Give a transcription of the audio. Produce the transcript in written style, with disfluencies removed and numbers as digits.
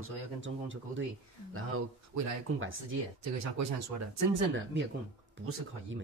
说要跟中共去勾兑，然后未来共管世界。这个像郭先生说的，真正的灭共不是靠移民。